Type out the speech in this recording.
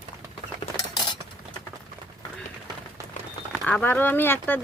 আবারও আমি একটা।